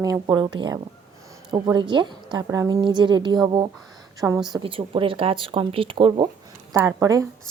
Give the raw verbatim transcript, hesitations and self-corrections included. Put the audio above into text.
উপরে উঠে যাব। উপরে গিয়ে তারপরে আমি নিজে রেডি হব, সমস্ত কিছু উপরের কাজ কমপ্লিট করব, তারপরে।